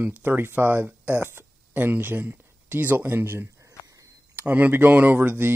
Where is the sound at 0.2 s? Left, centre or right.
Right.